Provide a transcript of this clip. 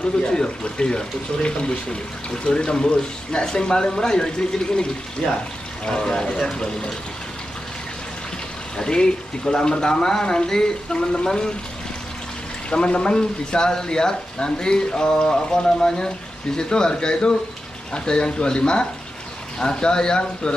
7 ya, gede ya. Utsuri tembus ini. Utsuri tembus. Nek sing paling murah ya cilik-cilik ini iki. Iya. Oh. Ada ecer 25.000. Jadi di kolam pertama nanti teman-teman bisa lihat nanti apa namanya, di situ harga itu ada yang 25, ada yang.